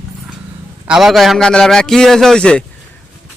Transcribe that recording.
আবার কয় এখন কান্দে লাভ নাই। কি হয়েছে হয়েছে?